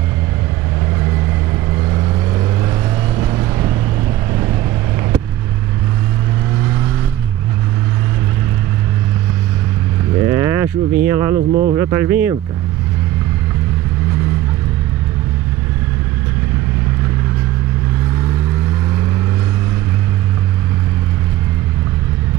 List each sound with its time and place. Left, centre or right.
10.3 s a sound: centre
11.3 s speech: right
11.7 s speech: centre